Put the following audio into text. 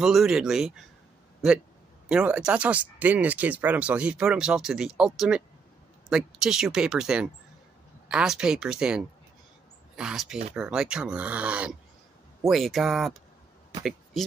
Convolutedly, that, you know, that's how thin this kid spread himself. He's put himself to the ultimate, like, tissue paper thin, ass paper thin, ass paper. Like, come on, wake up. Like, he's